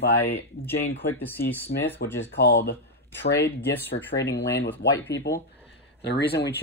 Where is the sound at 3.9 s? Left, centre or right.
Left.